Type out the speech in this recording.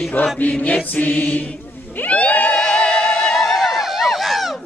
Chlapí měcí.